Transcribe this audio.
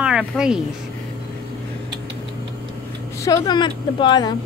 Mara, please. Show them at the bottom.